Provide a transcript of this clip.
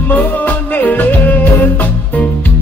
Morning.